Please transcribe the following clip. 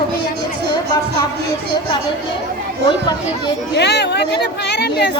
ছবি এঁকেছে বা সাপ দিয়েছে তাদেরকে ওই পাশে গেট দিয়ে।